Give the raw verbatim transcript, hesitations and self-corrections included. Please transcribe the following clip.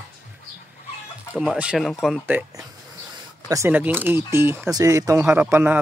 Tumaas siya ng konti. Kasi naging eighty. Kasi itong harapan natin.